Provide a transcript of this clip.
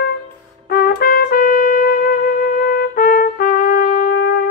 (no speech)